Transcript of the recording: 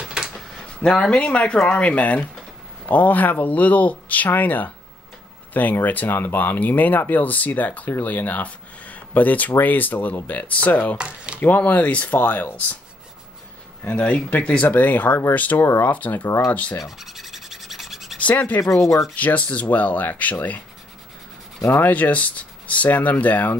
Now, our Mini Micro Army Men all have a little China thing written on the bottom, and you may not be able to see that clearly enough, but it's raised a little bit. So you want one of these files. And you can pick these up at any hardware store or often a garage sale. Sandpaper will work just as well, actually. But I just sand them down.